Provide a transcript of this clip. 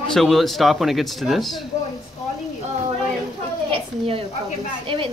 So will it stop when it gets to this? When it gets near, it'll probably. Wait,